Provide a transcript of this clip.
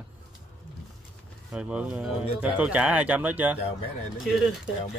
Rồi mượn cô trả 200 đó chưa? Chào bé này nó chưa. Chào bé.